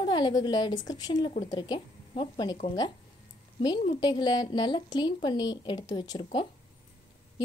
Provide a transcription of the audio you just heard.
அளவுகளை டிஸ்கிரிப்ஷனில் கொடுத்துருக்கேன், நோட் பண்ணிக்கோங்க. மீன் முட்டைகளை நல்லா க்ளீன் பண்ணி எடுத்து வச்சுருக்கோம்.